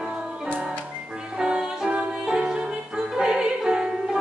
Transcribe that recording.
Il n'a jamais, jamais trouvé.